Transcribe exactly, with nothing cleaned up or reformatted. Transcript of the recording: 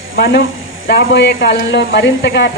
మనం రాబోయే కాలంలో మరింతగా.